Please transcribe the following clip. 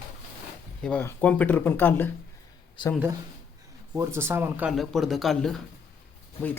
हे बघा, कॉम्प्युटर पण काढलं समजा, वरचं सामान काढलं, पडदं काढलं, बघितलं.